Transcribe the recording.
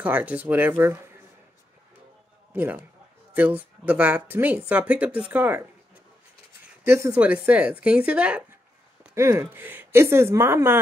Card, just whatever, you know, feels the vibe to me. So I picked up this card. This is what it says. Can you see that? It says, my mind.